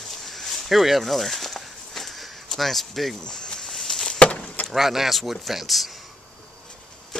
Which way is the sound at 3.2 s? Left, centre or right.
Centre.